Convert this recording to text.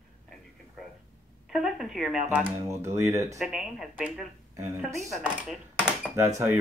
And you can press to listen to your mailbox. And then we'll delete it. The name has been deleted. And to leave a message. That's how you